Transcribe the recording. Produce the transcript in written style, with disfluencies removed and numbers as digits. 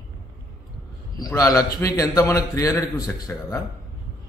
ఇప్పుడు ఆ లక్ష్మికి ఎంత మనకు 300 క్యూసెక్స్ కదా.